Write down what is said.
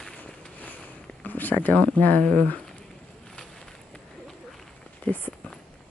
Which I don't know. This.